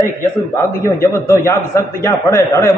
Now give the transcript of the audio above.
यसुर भाग्यो यवधो याद शक्त या पड़े ढळे।